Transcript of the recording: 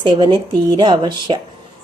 ಸೇವನೆ ತೀರಾ ಅವಶ್ಯ.